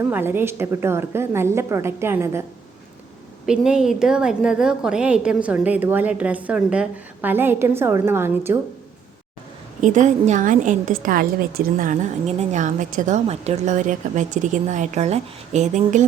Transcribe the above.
വളരെ ഇഷ്ടപ്പെട്ടു അവർക്ക്. നല്ല പ്രൊഡക്റ്റാണത്. പിന്നെ ഇത് വരുന്നത് കുറേ ഐറ്റംസ് ഉണ്ട്. ഇതുപോലെ ഡ്രസ്സുണ്ട്, പല ഐറ്റംസും അവിടുന്ന് വാങ്ങിച്ചു. ഇത് ഞാൻ എന്റെ സ്റ്റാളിൽ വെച്ചിരുന്നതാണ്. ഇങ്ങനെ ഞാൻ വെച്ചതോ മറ്റുള്ളവർ വെച്ചിരിക്കുന്നതായിട്ടുള്ള ഏതെങ്കിലും.